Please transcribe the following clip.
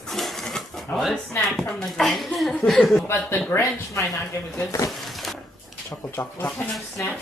I want a snack from the Grinch, but the Grinch might not give a good snack. Chocolate, chocolate, What kind of snack?